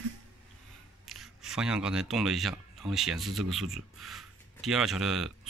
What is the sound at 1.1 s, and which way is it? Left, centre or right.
Speech, centre.